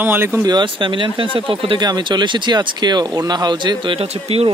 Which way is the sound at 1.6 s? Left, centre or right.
Right.